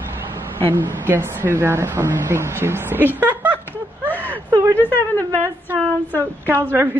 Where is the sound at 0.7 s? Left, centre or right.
Right.